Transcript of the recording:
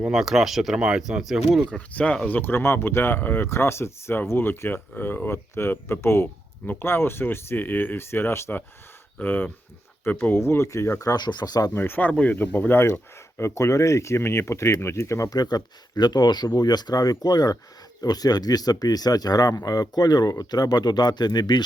Вона краще тримається на цих вуликах. Це, зокрема, буде краситися вулики от ППУ. Нуклеуси ось ці і всі решта ППУ вулики я крашу фасадною фарбою, додаю кольори, які мені потрібно. Тільки, наприклад, для того, щоб був яскравий колір, ось цих 250 грам кольору треба додати не більше.